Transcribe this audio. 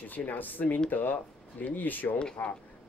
许信良、施明德、林义雄啊。